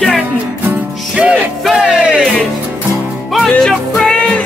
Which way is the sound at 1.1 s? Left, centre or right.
Centre.